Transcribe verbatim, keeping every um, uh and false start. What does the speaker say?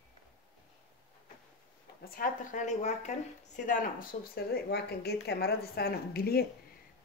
Asxaabta qaali, waa kan sidaana u suubsaday, waa kan geedka marada saana u geliye.